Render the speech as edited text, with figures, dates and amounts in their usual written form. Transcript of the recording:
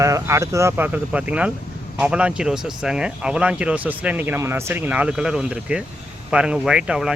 அடுத்ததாக பார்க்குறது பார்த்தீங்கன்னா அவலாஞ்சி ரோசஸ் தாங்க. அவலாஞ்சி ரோசஸில் இன்றைக்கி நம்ம நர்சரிக்கு 4 கலர் வந்திருக்கு பாருங்கள். White avalanche.